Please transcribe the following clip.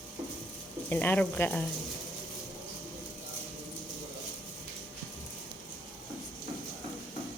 And arog kaan.